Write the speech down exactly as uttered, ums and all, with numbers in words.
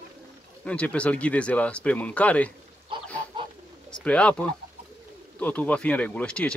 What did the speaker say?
Începe să-l ghideze la, spre mâncare, spre apă. Totul va fi în regulă, știe ce.